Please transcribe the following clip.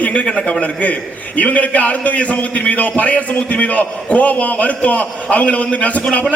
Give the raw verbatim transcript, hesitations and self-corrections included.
எங்களுக்கு என்ன கவலை இருக்கு? இவங்களுக்கு அருந்ததிய சமூகத்தின் மீதோ பறையர் சமூகத்தின் மீதோ கோபம், வருத்தம், அவங்கள வந்து நசுக்கணும். அப்படிலாம்.